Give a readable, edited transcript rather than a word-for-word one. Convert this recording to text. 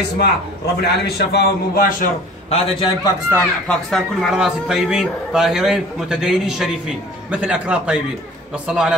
يسمع رب العالمين الشفاء مباشر. هذا جاي من باكستان، باكستان كلهم على راسي طيبين طاهرين متدينين شريفين مثل اكراد طيبين. نصلى على.